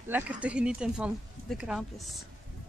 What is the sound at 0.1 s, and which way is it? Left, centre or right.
Speech, centre.